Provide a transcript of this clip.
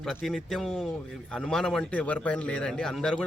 ప్రతినిత్యము అనుమానం అంటూ ఎవరిపైన లేదండి. అందరు కూడా.